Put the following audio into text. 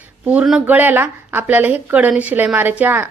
पूर्ण गळ्याला आपल्याला हे कडनी शिलाई मारायची.